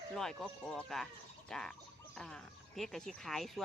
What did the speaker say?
100 กว่าข้อกะเพชรก็สิขายส่วน